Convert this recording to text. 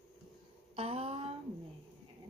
Amen.